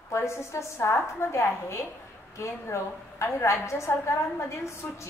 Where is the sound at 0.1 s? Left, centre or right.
Left.